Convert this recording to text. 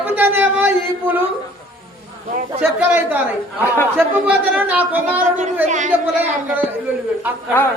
చెప్తేనేమో ఈ పూలు చక్కెర అవుతాయి, చెప్పకపోతేనే నా కుమారుడు నువ్వు ఎందుకు చెప్పలే అక్కడ లొల్లి పెట్టు.